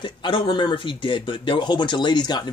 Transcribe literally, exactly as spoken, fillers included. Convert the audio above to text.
I don't remember if he did, but there were a whole bunch of ladies got